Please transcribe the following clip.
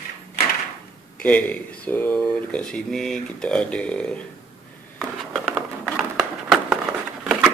Okay, so dekat sini kita ada.